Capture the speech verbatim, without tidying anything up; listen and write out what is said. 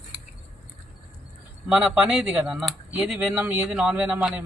మన పని ఇది కదన్న, ఏది వెన్నం ఏది నాన్ వెనం అని.